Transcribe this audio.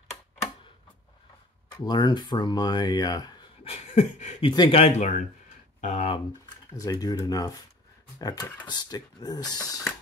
Learn from my, you'd think I'd learn, as I do it enough. Okay, stick this.